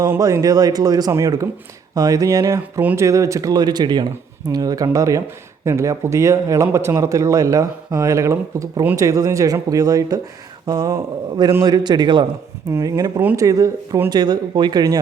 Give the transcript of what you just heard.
ആകുമ്പോൾ അതിന്റേതായിട്ടുള്ള ഒരു സമയമെടുക്കും. ഇത് ഞാൻ പ്രൂൺ ചെയ്ത് വെച്ചിട്ടുള്ള ഒരു ചെടിയാണ്. അത് കണ്ടറിയാം. ഇതുണ്ടല്ലേ, ആ പുതിയ ഇളം പച്ച നിറത്തിലുള്ള എല്ലാ ഇലകളും പ്രൂൺ ചെയ്തതിന് ശേഷം പുതിയതായിട്ട് വരുന്നൊരു ചെടികളാണ്. ഇങ്ങനെ പ്രൂൺ ചെയ്ത് പോയി കഴിഞ്ഞാൽ.